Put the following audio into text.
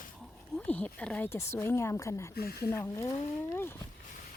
โอ้ยเห็ดอะไรจะสวยงามขนาดนี้พี่น้องเอ้ย